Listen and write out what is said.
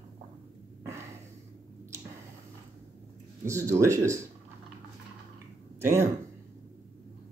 This is delicious. Damn.